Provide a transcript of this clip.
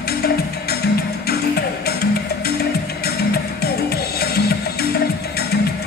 (no speech)